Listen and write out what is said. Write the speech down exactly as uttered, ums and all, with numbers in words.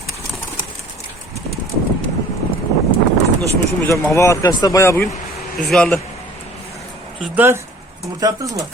Konuşmuşum hocam. Hava arkadaşlar bayağı bugün rüzgarlı. Çocuklar, yumurta yaptınız mı?